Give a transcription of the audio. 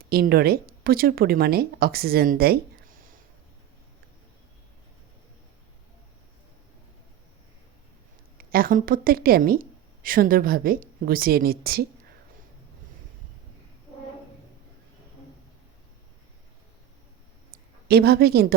ইনডোরে প্রচুর পরিমাণে অক্সিজেন দেয়। এখন প্রত্যেকটি আমি সুন্দরভাবে গুছিয়ে নিচ্ছি। এভাবে কিন্তু।